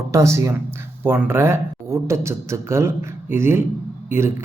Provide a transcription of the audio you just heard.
Potassium போன்ற ஊட்டச்சத்துக்கள் இதில் இருக்குது.